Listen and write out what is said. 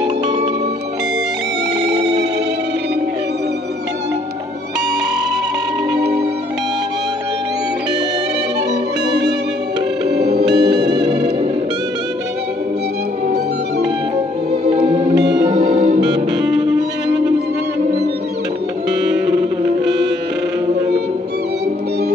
(no speech)